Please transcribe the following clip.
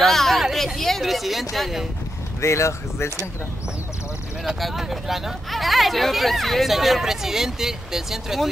Presidente. Del centro. Por favor, primero acá el primer plano. Señor presidente. Señor presidente del Centro de